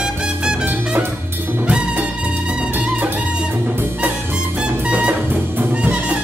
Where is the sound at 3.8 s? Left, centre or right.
Right.